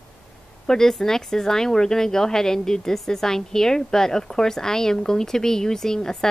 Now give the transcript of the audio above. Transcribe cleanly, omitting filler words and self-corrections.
For this next design, we're going to go ahead and do this design here, but of course I am going to be using a set